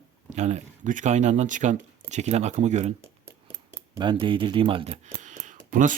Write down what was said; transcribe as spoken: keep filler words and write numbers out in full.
Yani güç kaynağından çıkan çekilen akımı görün. Ben değdirdiğim halde. Buna.